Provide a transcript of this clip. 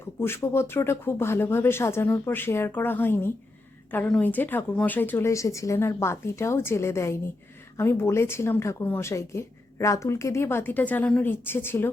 পুষ্পপত্রটা খুব ভালোভাবে সাজানোর পর শেয়ার করা হয়নি, কারণ ওই যে ঠাকুরমশাই চলে এসেছিলেন আর বাতিটাও জেলে দেয়নি। আমি বলেছিলাম ঠাকুরমশাইকে, রাতুলকে দিয়ে বাতিটা জ্বালানোর ইচ্ছে ছিল।